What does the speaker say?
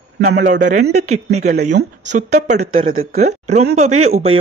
நம்மளோட ரெண்டு கிட்னிகளையும் சுத்தப்படுத்துறதுக்கு ரொம்பவே.